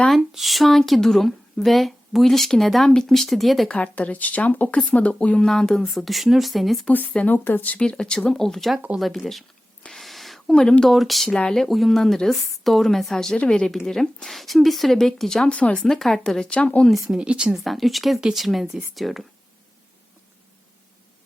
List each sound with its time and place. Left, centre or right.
0.3 s speech: centre
3.7 s speech: left
5.5 s speech: centre
6.8 s speech: left
7.6 s speech: left
8.3 s a woman's voice: centre
9.9 s a sound: centre
10.5 s a woman's voice: centre
10.8 s a woman's voice: centre
15.4 s speech: left
15.9 s a woman's voice: centre
16.4 s speech: left
17.2 s speech: centre
17.5 s speech: centre